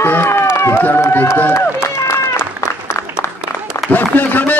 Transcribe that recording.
Cristiano Orquesta. Gracias.